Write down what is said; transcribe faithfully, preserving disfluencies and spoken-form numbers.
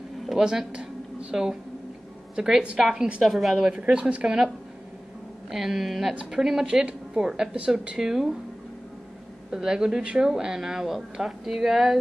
It wasn't. So it's a great stocking stuffer, by the way, for Christmas coming up. And that's pretty much it for episode two of the Lego Dude Show, and I will talk to you guys.